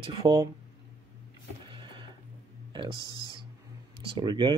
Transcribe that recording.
4 S. Sorry guys.